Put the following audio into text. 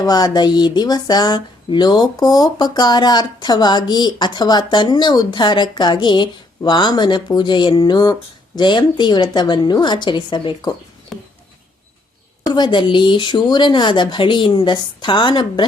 ವಾದ ಈ ದಿವಸ ಲೋಕೋಪಕಾರಾರ್ಥವಾಗಿ ಅಥವಾ ತನ್ನ ಉದ್ಧಾರಕ್ಕಾಗಿ ವಾಮನ ಪೂಜೆಯನ್ನು, ಜಯಂತಿ ವ್ರತವನ್ನು ಆಚರಿಸಬೇಕು. ಪೂರ್ವದಲ್ಲಿ ಶೂರನಾದ ಬಳಿಯಿಂದ ಸ್ಥಾನಭ್ರಷ್ಟ.